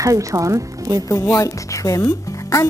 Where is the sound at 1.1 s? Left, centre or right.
Left.